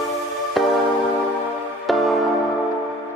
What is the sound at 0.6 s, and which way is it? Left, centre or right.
Music, centre.